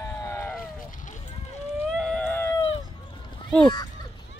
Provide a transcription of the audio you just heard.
Oh.